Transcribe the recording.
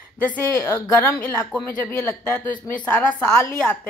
जैसे गर्म इलाकों में जब ये लगता है तो इसमें सारा साल ही आते।